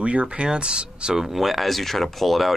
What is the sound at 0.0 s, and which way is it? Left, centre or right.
Speech, right.